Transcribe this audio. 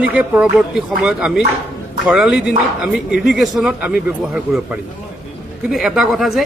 পৰৱৰ্তী সময়ত আমি খৰালি দিনত আমি ইৰিগেশ্যনত আমি ব্যৱহাৰ কৰিব পাৰিম। কিন্তু এটা কথা যে।